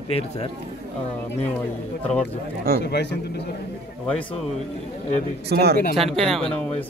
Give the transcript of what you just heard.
పేరు సార్? మేము తర్వాత చెప్తాం. వయసు ఏది? సుమారు చనిపోయిన వయసు.